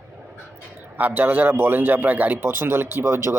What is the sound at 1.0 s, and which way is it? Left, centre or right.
Speech, right.